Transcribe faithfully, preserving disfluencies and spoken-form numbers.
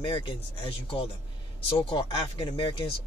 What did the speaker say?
Americans, as you call them, so-called African Americans.